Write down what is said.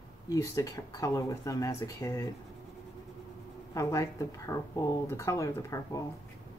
Used to color with them as a kid. I like the purple, the color of the purple.